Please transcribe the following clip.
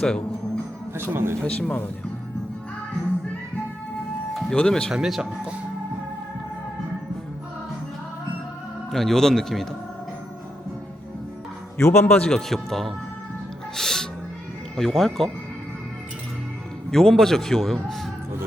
비싸요. 80만 원. 80만 원이야. 여름에 잘 매지 않을까? 그냥 요런 느낌이다. 요 반바지가 귀엽다. 아, 요거 할까? 요 반바지가 귀여워요.